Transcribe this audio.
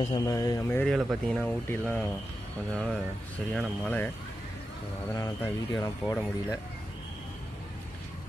நம்ம ஏரியாவில் பார்த்தீங்கன்னா ஊட்டியெல்லாம் கொஞ்ச நாள் சரியான மழை. ஸோ அதனால தான் வீடியோலாம் போட முடியல.